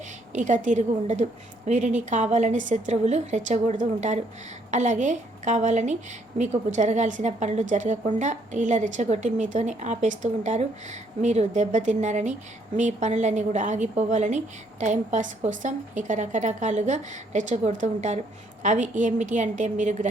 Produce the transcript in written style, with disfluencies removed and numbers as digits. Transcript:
ఇక తిరుగు ఉండదు. వీరిని కావాలని శత్రువులు రెచ్చగొడుతూ ఉంటారు. అలాగే కావాలని మీకు జరగాల్సిన పనులు జరగకుండా ఇలా రెచ్చగొట్టి మీతోనే ఆపేస్తూ ఉంటారు. మీరు దెబ్బతిన్నారని, మీ పనులన్నీ కూడా ఆగిపోవాలని టైంపాస్ కోసం ఇక రకరకాలుగా రెచ్చగొడుతూ ఉంటారు. అవి ఏమిటి అంటే మీరు.